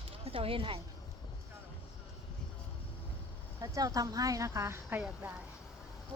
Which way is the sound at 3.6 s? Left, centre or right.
Right.